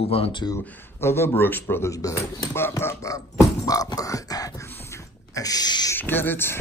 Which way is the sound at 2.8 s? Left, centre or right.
Left.